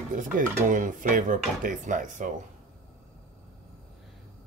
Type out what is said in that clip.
Let's get it going and flavor up and taste nice. So.